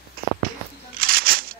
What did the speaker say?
देश की जनता।